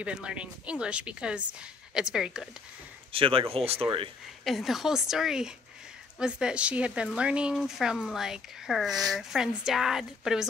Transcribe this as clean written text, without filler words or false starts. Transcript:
Been learning English because it's very good. She had like a whole story. And the whole story was that she had been learning from like her friend's dad, but it was